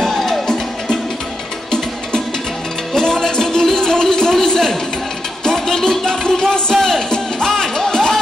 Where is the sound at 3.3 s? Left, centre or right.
Centre.